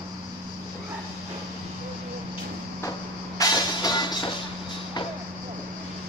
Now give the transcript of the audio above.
(no speech)